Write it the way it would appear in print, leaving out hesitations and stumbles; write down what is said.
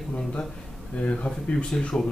Kurunda hafif bir yükseliş olduğunu.